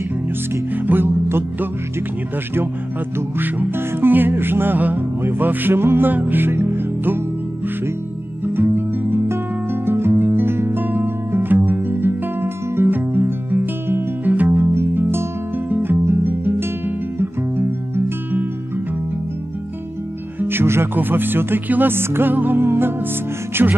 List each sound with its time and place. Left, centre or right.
0.7 s music: right
3.2 s music: right
8.5 s music: right
20.3 s speech: right
23.5 s music: right